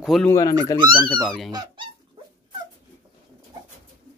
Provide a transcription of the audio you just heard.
खोलूँगा ना, निकल के एकदम से भाग जाएंगे।